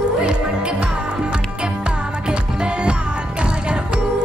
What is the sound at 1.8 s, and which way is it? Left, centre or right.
Music, right.